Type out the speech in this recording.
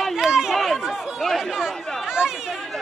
Dai, dai, dai!